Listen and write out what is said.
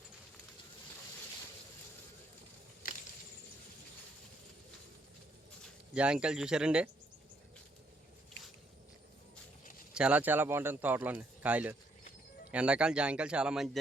జాంకాయలు చూసారండి, చాలా చాలా బాగుంటుంది తోటలోని కాయలు. ఎండాకాలం జాంకాయలు చాలా మంచిది.